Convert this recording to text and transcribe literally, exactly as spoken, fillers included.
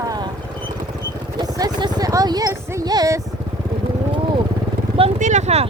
Yes, yes, yes, oh yes, yes. โอ้โหเบิ่งติละค่ะ